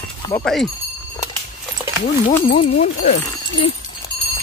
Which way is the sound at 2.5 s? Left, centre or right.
Left.